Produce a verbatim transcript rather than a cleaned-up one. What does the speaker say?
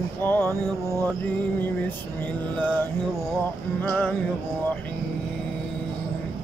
الشيطان الرجيم. بسم الله الرحمن الرحيم.